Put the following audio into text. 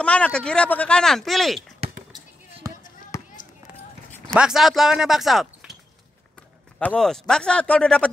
Kemana? Ke kiri apa ke kanan? Pilih. Box out lawannya, box out. Bagus. Box out kalau udah dapat.